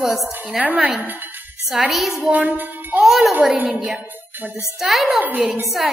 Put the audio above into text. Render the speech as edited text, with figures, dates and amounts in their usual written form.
First in our mind. Sari is worn all over in India, but the style of wearing sari